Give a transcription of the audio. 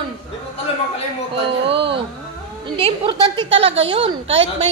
Hindi ko talaga makalimutan yan. Oo. Hindi importante talaga yun. Kahit may